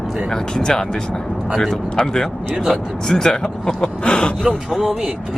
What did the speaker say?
네. 약간 긴장 안 되시나요? 그래도 안 됩니다. 안 돼요? 1도 안 됩니다. 진짜요? 이런 경험이 또.